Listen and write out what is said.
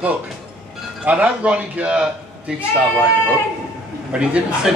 Book. I know Ronnie Gurr did start writing a book, but he didn't finish.